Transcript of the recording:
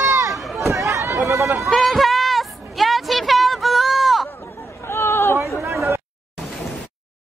Because your team blue.